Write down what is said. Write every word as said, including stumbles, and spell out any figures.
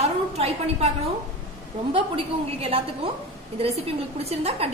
எல்லாரும் ட்ரை பண்ணி பார்க்கணும், ரொம்ப பிடிக்கும் உங்களுக்கு எல்லாத்துக்கும். இந்த ரெசிபி உங்களுக்கு பிடிச்சிருந்தா.